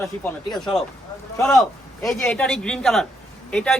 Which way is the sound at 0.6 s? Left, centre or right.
Centre.